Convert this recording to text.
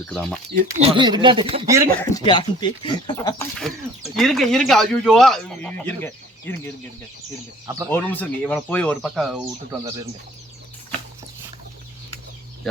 இருக்குதாமா. இருங்க இருங்க ஆண்டி, இருங்க இருங்க, ஐயோ இருங்க இருங்க இருங்க இருங்க இருங்க. அப்புறம் ஒரு நிமிஷம் இருங்க, இவனை போய் ஒரு பக்கம் விட்டுட்டு வந்துடுறேன், இருங்க.